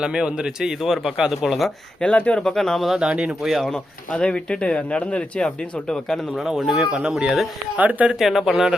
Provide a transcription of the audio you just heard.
எல்லாமே வந்துருச்சு. இதுவும் ஒரு பக்கம், அது போல தான் எல்லாத்தையும் ஒரு பக்கம் நாம தான் தாண்டின்னு போய் ஆகணும். அதை விட்டுட்டு நடந்துருச்சு அப்படின்னு சொல்லிட்டு உட்காந்துருந்தோம்னா ஒன்றுமே பண்ண முடியாது. அடுத்தடுத்து என்ன பண்ணலான்ற.